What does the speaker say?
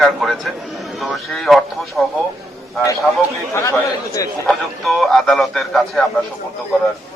করেছে। তো সেই অর্থ সহ সামগ্রিক বিষয়ে উপযুক্ত আদালতের কাছে আমরা সোপর্দ করার।